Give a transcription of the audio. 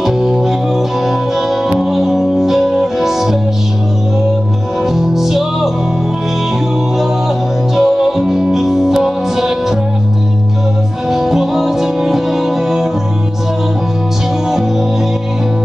You were a very special episode. You adored the thoughts I crafted, 'cause there wasn't any reason to believe.